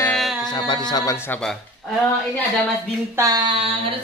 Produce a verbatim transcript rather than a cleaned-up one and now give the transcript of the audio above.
Disapa, disapa, disapa. Eh, ini ada Mas Bintang. Harus.